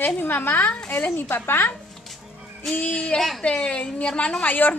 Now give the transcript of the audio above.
Es mi mamá, él es mi papá y mi hermano mayor.